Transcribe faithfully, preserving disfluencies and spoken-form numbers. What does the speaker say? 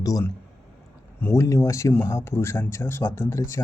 दोन. मूलनिवासी महापुरुषांच्या स्वातंत्र्याच्या.